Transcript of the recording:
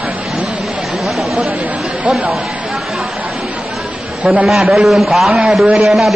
คนเอา คนมาเดี๋ยวลืมของนะดูเดี๋ยวนะ